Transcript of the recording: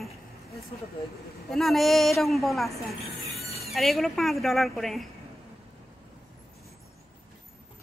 না না, এরকম বল আছে। আর এগুলো $5 করে।